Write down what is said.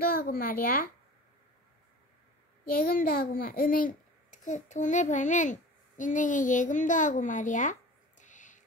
하고 말이야. 예금도 하고 은행 그 돈을 벌면 은행에 예금도 하고 말이야.